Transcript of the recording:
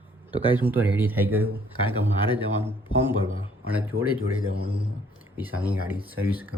તો ગાઈસ, હું તો રેડી થઈ ગયો, કારણ કે મારે જવાનું ફોર્મ ભરવા અને જોડે જોડે જવાનું વિશાલની ગાડી સર્વિસ કરવા.